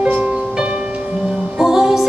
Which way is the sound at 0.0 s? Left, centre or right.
Right.